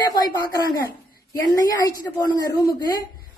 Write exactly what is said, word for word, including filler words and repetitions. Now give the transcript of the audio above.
போய் பாக்குறாங்க. என்னையும் அழைச்சிட்டு போகணுங்க ரூமுக்கு.